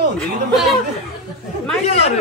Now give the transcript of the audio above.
माइजूहरू।